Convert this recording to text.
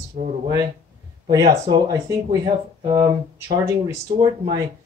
Throw it away. But yeah, so I think we have charging restored. My